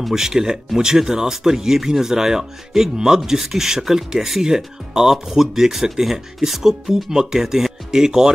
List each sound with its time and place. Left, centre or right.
0.1 s speech: centre